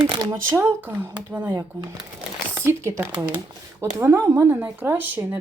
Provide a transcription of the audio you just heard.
Типу мочалка, от вона як вона, з сітки такої. От вона у мене найкраща і.